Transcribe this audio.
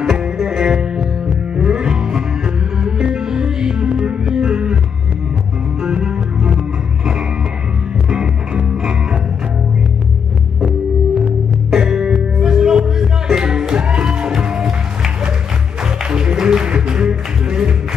Special for this guy, guys.